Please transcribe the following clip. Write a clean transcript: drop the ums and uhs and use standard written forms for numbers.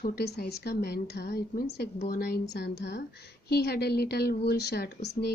छोटे साइज का मैन था। It means एक बोना इंसान था। He had a little wool shirt. उसने।